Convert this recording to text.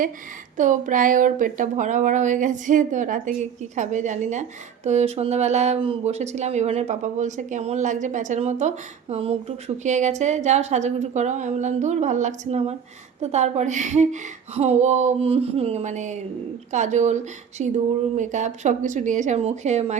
তো প্রায় ওর পেটটা ভরা ভরা হয়ে গেছে, তো রাতে কী খাবে জানি না। তো সন্ধ্যাবেলা বসেছিলাম, ইভানের পাপা বলছে কেমন লাগছে প্যাঁচার মতো, মুখ টুক শুকিয়ে গেছে, যাও সাজুগুজু করো। আমি বললাম দূর, ভালো লাগছে না আমার। তো তারপরে ও মানে কাজল, সিঁদুর, মেকআপ সব কিছু নিয়ে এসে মুখে।